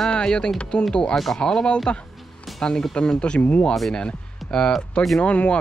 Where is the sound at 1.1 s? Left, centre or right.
Centre.